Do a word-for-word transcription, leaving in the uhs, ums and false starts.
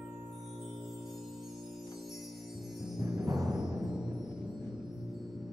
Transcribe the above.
(no speech)